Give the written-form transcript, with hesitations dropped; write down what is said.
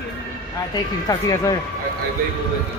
All right, thank you. Talk to you guys later. I labeled it.